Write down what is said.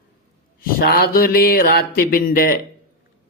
Shaduli റാത്തിബിന്റെ.